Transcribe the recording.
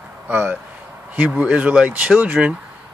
Hebrew Israelite children.